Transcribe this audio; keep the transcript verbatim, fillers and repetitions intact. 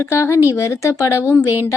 இதற்காக நீ வருத்தப்படவும் வேண்டாம்.